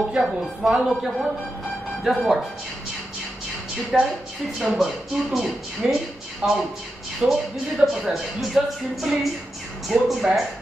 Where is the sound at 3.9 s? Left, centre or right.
Centre.